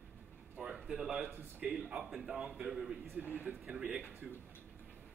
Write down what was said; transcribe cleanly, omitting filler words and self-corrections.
or that allow you to scale up and down very, very easily, that can react to